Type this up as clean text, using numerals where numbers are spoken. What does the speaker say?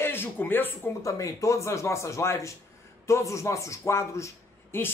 Desde o começo, como também todas as nossas lives, todos os nossos quadros.